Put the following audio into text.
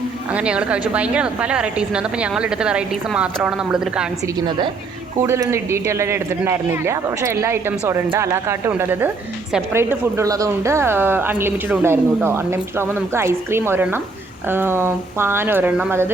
അങ്ങനെ ഞങ്ങൾ കഴിച്ചു. ഭയങ്കര പല വെറൈറ്റീസ് ഉണ്ടായിരുന്നു. അപ്പോൾ ഞങ്ങളെടുത്ത വെറൈറ്റീസ് മാത്രമാണ് നമ്മളിതിൽ കാണിച്ചിരിക്കുന്നത്. കൂടുതലൊന്നും ഡീറ്റെയിൽ ആയിട്ട് എടുത്തിട്ടുണ്ടായിരുന്നില്ല. പക്ഷേ എല്ലാ ഐറ്റംസും അവിടെ ഉണ്ട്. അലാക്കാട്ടും ഉണ്ട്. അതായത് സെപ്പറേറ്റ് ഫുഡ് ഉള്ളതുകൊണ്ട് അൺലിമിറ്റഡ് ഉണ്ടായിരുന്നു കേട്ടോ. അൺലിമിറ്റഡ് ആകുമ്പോൾ നമുക്ക് ഐസ്ക്രീം ഒരെണ്ണം, പാൻ ഒരെണ്ണം, അതായത്.